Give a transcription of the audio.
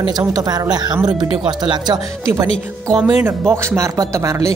गर्नेछौँ। तपाईहरुलाई हाम्रो भिडियो कस्तो लाग्छ त्यो पनि कमेन्ट बक्स मार्फत तपाईहरुले।